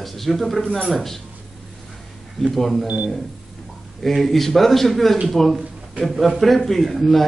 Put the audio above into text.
Η οποία πρέπει να αλλάξει. Λοιπόν, η συμπαράταξη Ελπίδας λοιπόν πρέπει να